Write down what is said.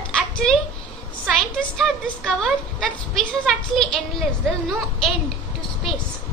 Actually, scientists have discovered that space is actually endless. There's no end to space.